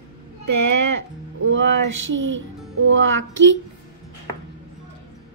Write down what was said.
Pe washi waki.